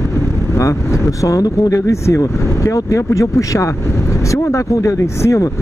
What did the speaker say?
Tá? Eu só ando com o dedo em cima, que é o tempo de eu puxar. Se eu andar com o dedo em cima,